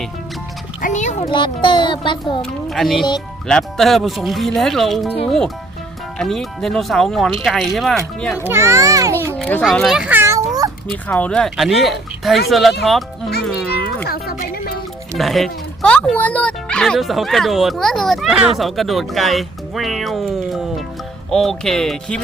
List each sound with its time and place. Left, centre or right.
0.8 s oink: left
1.2 s a child's voice: centre
2.4 s speech: centre
8.4 s a child's voice: centre
9.3 s children playing: centre
10.8 s speech: centre
14.0 s music: left
15.2 s speech: centre